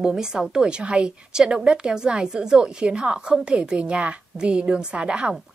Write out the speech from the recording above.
46 tuổi cho hay, trận động đất kéo dài dữ dội khiến họ không thể về nhà vì đường xá đã hỏng.